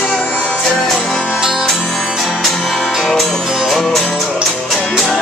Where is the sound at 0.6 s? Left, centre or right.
Centre.